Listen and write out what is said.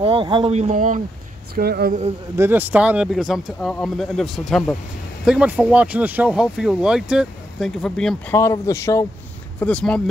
All Halloween long. It's gonna. They just started it because I'm in the end of September. Thank you much for watching the show. Hopefully you liked it. Thank you for being part of the show for this month.